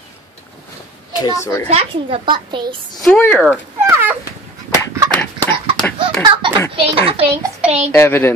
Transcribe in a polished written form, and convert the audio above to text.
Okay, Sawyer. Jackson's a butt face. Sawyer! Thanks, thanks, thanks. Evidence.